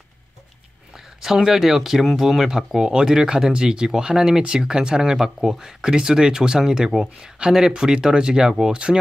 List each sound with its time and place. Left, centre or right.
0.9 s speech: centre